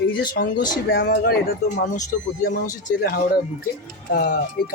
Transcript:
এই যে সংঘশ্রী ব্যায়ামাগার, এটা তো মানুষ তো প্রতিটা মানুষই চেনে হাওড়ার বুকে। এই।